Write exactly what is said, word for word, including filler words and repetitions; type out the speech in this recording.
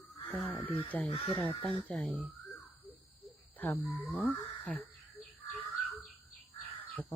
ก็ดีใจที่เราตั้งใจ ทำเนาะค่ะ